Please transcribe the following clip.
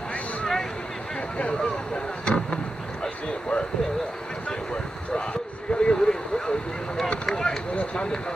I've seen it work. Yeah. I've seen it work. Try. You gotta get rid of it quickly because you don't have a choice. You don't have time to.